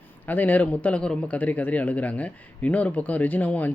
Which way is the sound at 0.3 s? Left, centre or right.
Left.